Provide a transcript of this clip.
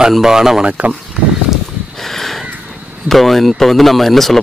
அன்பான வணக்கம். இப்போ வந்து நம்ம என்ன சொல்ல